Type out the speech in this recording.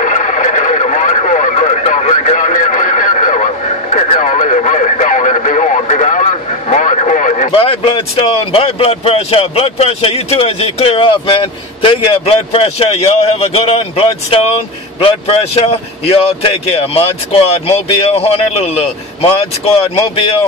Catch you later, Mod Squad, Bloodstone, gonna get out there and put it 10-7. Catch y'all later, Bloodstone, let it be on Big Island, Mod Squad. Bye, Bloodstone. Bye, blood pressure. Blood pressure, you too, as you clear off, man. Take care, blood pressure. Y'all have a good one. Bloodstone, blood pressure. Y'all take care. Mod Squad, Mobile, Honolulu. Mod Squad, Mobile.